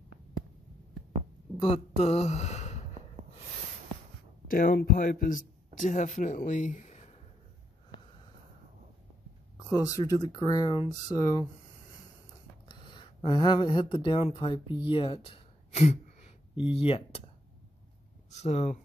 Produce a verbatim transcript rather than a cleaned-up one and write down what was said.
But the downpipe is definitely closer to the ground, so I haven't hit the downpipe yet. Yet. So.